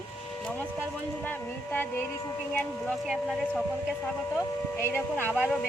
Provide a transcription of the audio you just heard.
নমস্কার বন্ধুরা, Mita daily cooking and ব্লগে আপনাদের সকলকে স্বাগত। এই দেখুন আবারও।